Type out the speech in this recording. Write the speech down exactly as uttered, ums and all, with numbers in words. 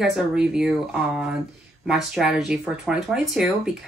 Guys a review on my strategy for twenty twenty-two because